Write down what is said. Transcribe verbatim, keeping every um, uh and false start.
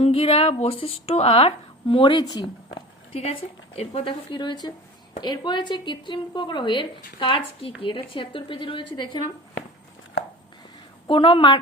অঙ্গিরা, বশিষ্ঠ আর মরীচি। ঠিক আছে, এরপর দেখো কি রয়েছে। এরপর হচ্ছে কৃত্রিম উপগ্রহের কাজ কি কি, এটা ছিয়াত্তর পেজে রয়েছে, দেখে নাও। কোনো।